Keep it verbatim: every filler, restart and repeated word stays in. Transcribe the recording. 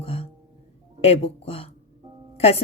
애복과 가슴.